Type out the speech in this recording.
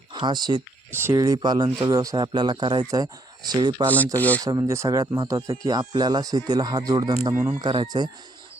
हा शेळीपालनचा व्यवसाय आपल्याला करायचा आहे. शेळीपालनचा व्यवसाय म्हणजे सगळ्यात महत्त्वाचं की आपल्याला शेतीला हा जोडधंदा म्हणून करायचा आहे.